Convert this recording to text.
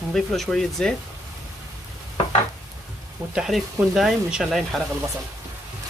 نضيف له شوية زيت، والتحريك يكون دايم مشان لا ينحرق البصل.